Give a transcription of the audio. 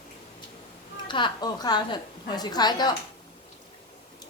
ข่า โอ้ ข่า หัวสิไคเจ้า